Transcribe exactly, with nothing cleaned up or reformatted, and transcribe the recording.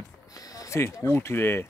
Sì, utile.